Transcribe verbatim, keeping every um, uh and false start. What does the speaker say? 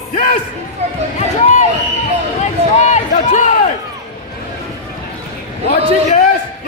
Yes! Now drive! Now drive! Now drive! Watch it, yes!